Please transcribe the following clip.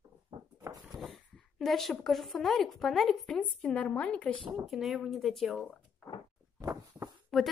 Дальше покажу фонарик. Фонарик, в принципе, нормальный, красивенький, но я его не доделала. Вот.